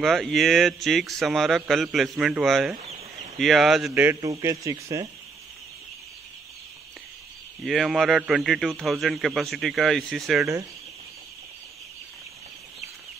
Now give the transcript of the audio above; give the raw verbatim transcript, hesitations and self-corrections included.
ये चिक्स हमारा कल प्लेसमेंट हुआ है, ये आज डे टू के चिक्स हैं। ये हमारा twenty two thousand capacity का इसी शेड है।